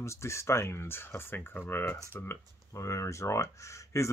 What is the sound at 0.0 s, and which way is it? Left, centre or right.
Speech, left.